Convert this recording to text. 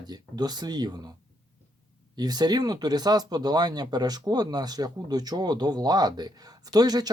Дослівно. І все рівно Турісас подолання перешкод на шляху до чого? До влади. В той же